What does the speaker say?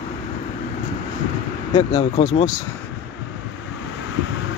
Yep, another Cosmos.